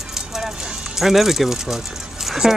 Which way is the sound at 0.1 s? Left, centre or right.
Centre.